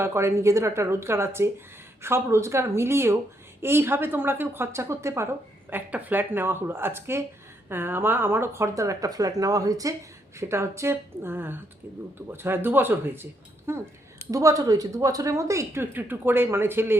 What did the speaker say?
করে, নিজেদেরও একটা রোজগার আছে, সব রোজগার মিলিয়েও এইভাবে তোমরা কেউ খরচা করতে পারো? একটা ফ্ল্যাট নেওয়া হলো আজকে, আমারও খড়দার একটা ফ্ল্যাট নেওয়া হয়েছে, সেটা হচ্ছে 2 বছর, হ্যাঁ 2 বছর হয়েছে, 2 বছর হয়েছে। 2 বছরের মধ্যে একটু একটু একটু করে, মানে ছেলে।